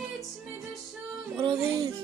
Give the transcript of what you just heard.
Orada değil.